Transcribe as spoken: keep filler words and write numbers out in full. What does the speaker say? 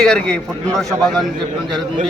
గారికి పుట్టినరోజు శుభాకాంక్షలు చెప్పడం జరుగుతుంది.